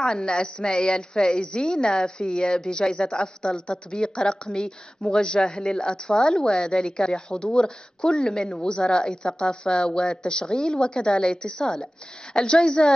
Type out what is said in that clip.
عن أسماء الفائزين بجائزة أفضل تطبيق رقمي موجه للأطفال، وذلك بحضور كل من وزراء الثقافة والتشغيل وكذا الاتصال. الجائزة.